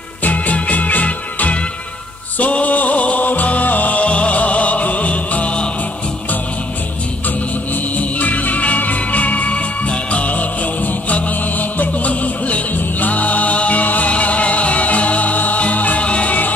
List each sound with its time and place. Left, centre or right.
0.2 s music: left
8.0 s music: left